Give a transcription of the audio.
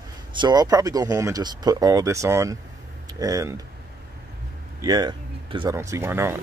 So I'll probably go home and just put all this on, and yeah, because I don't see why not.